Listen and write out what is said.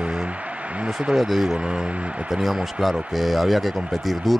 Nosotros, ya te digo, no teníamos claro que había que competir duro.